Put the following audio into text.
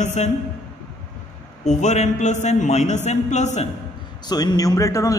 N over m plus n minus m plus n. So in numerator on